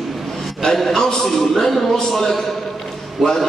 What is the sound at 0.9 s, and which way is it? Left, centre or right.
A man's voice, centre.